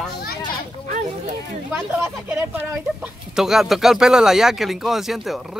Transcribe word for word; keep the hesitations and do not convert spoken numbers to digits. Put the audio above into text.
¿Cuánto vas a querer para hoy? Toca, toca el pelo de la Jacqueline, ¿cómo se siente? Horrible.